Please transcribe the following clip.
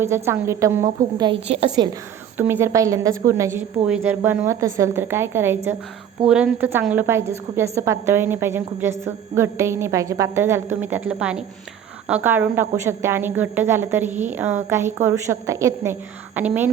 जर चांगली टम्म फुगायची असेल, तुम्ही जर पहिल्यांदाच पुरणाची पोळी जर बनवत असेल तर काय करायचं, पुरण तर चांगलं पाहिजेच, खूप जास्त पातळही नाही पाहिजे आणि खूप जास्त घट्टही नाही पाहिजे. पातळ झालं तुम्ही त्यातलं पाणी काढून टाकू शकता आणि घट्ट झालं तरीही काही करू शकता येत नाही. आणि मेन.